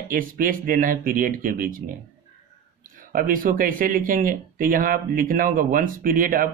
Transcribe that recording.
Space देना है period के बीच में। अब इसको कैसे लिखेंगे, तो यहाँ आप लिखना होगा वंस पीरियड। आप।